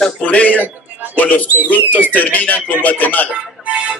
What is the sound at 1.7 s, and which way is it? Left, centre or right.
Music, left.